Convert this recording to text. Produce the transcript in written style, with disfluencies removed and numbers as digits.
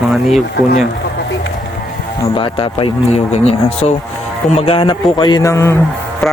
Mga niyog po niya. Mga bata pa yung niyog niya. So, kung maghahanap po kayo ng